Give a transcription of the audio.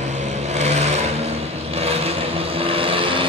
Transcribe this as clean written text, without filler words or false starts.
(no speech)